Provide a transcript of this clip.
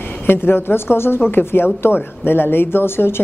Entre otras cosas porque fui autora de la Ley 1280.